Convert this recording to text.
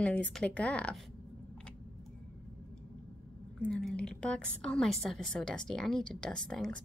These click off. Another little box. Oh, my stuff is so dusty. I need to dust things.